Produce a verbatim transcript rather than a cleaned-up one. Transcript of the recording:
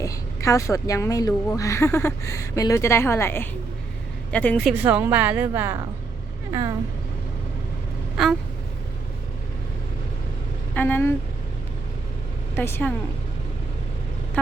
ข้าวสดยังไม่รู้ค่ะ ไม่รู้จะได้เท่าไหร่ จะถึงสิบสองบาทหรือเปล่า อ้าว เอ้า อันนั้น ตาช่าง